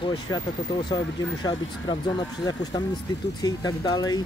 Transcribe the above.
Świata, to ta osoba będzie musiała być sprawdzona przez jakąś tam instytucję i tak dalej.